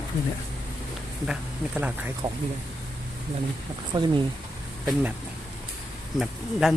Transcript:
นี่เนี่ย เห็นปะมีตลาดขายของมีเลย แล้วนี้เขาจะมีเป็น map ด้าน